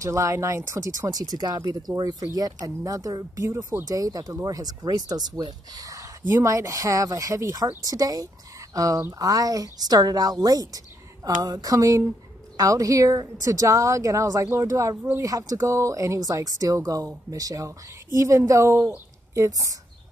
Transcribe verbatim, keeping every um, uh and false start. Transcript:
July ninth, twenty twenty. To God be the glory for yet another beautiful day that the Lord has graced us with. You might have a heavy heart today. Um, I started out late, uh, coming out here to jog, and I was like, Lord, do I really have to go? And he was like, still go, Michelle, even though it's